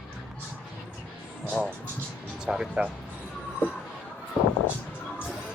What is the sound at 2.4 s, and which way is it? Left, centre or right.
Speech, centre.